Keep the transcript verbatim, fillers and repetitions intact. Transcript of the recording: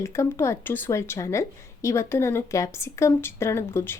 Welcome to Achu's World channel. ಇವತ್ತು ನಾನು capsicum ಚಿತ್ರಾನ್ನದ ಗೊಜ್ಜು.